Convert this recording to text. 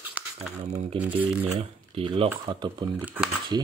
Karena mungkin di ini ya, di lock ataupun dikunci.